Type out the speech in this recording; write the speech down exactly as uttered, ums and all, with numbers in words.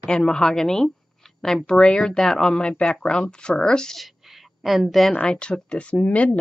and mahogany. And I brayered that on my background first, and then I took this midnight.